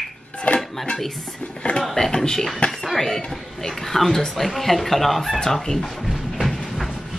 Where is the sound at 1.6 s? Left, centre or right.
Left.